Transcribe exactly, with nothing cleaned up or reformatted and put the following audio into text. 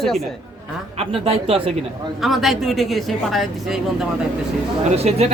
কিনা? হ্যাঁ? আপনার দায়িত্ব আছে কিনা? আমার দায়িত্ব ওইটাকে সে পাঠায় দিছে, এই বন্ধ আমার দায়িত্ব শেষ। মানে সে যে।